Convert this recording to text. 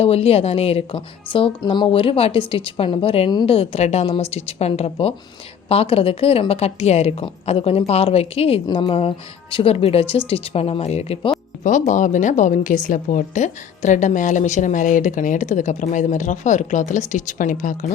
ஒல்லியாக தானே இருக்கும். ஸோ நம்ம ஒரு வாட்டி ஸ்டிச் பண்ணும்போது ரெண்டு த்ரெட்டாக நம்ம ஸ்டிச் பண்ணுறப்போ பார்க்குறதுக்கு ரொம்ப கட்டியாக இருக்கும். அது கொஞ்சம் பார்வைக்கு நம்ம சுகர் பீட் வச்சு ஸ்டிச் பண்ண மாதிரி இருக்குது. இப்போது பாபினை பாபின் கேஸில் போட்டு த்ரெட்டை மேலே மிஷினை மேலே எடுக்கணும். எடுத்ததுக்கப்புறமா இது மாதிரி ரஃபாக ஒரு கிளாத்தில் ஸ்டிச் பண்ணி பார்க்கணும்.